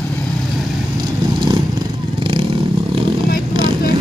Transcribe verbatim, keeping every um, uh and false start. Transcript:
To mají.